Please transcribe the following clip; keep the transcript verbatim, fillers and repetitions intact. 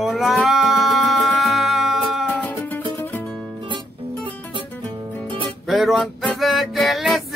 Pero antes de que les